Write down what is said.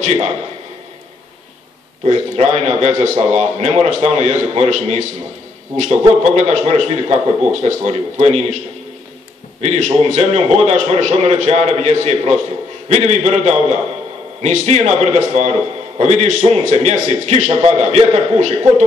Džihada. To je trajna veza sa Allahom. Ne moraš stalno jezik, moraš i mislima. U što god pogledaš, moraš vidjeti kako je Bog sve stvorio. Tvoje nije ništa. Vidiš ovom zemljom, hodaš, moraš ono reći, Arabi, jesi je prostro. Vidi vi brda ovda. Nisi ti ona brda stvaru. Pa vidiš sunce, mjesec, kiša pada, vjetar puše. Ko to